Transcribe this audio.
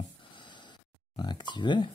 On va activer.